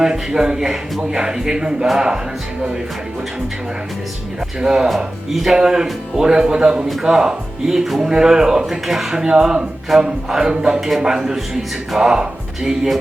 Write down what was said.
기가 막히게 행복이 아니겠는가 하는 생각을 가지고 정착을 하게 됐습니다. 제가 이장을 오래 보다 보니까 이 동네를 어떻게 하면 참 아름답게 만들 수 있을까, 제2의